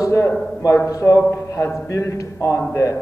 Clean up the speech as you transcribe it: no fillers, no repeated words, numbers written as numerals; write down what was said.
Microsoft has built on the.